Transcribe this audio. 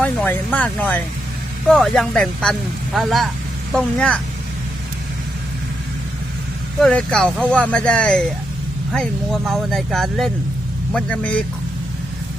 อยหน่อยมากหน่อย ก็ยังแบ่งปันภาระตรงเนี้ย ก็เลยกล่าวเขาว่าไม่ได้ ให้มัวเมาในการเล่น มันจะมี